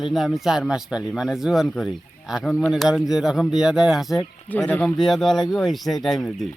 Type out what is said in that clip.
না, আমি 4 মাস পালি, মানে জুয়ান করি। এখন মনে করেন যেরকম বিয়া দেয় হাঁসে ওই রকম বিয়া দেওয়া লাগবে, ওই সেই টাইমে দিই।